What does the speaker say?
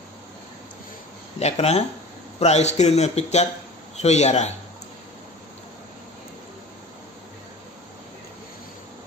देख रहे हैं पूरा स्क्रीन में पिक्चर सही आ रहा है।